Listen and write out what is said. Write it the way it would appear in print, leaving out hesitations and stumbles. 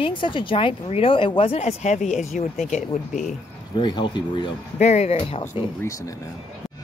Being such a giant burrito, it wasn't as heavy as you would think it would be. It's a very healthy burrito. Very, very healthy. There's no grease in it, man.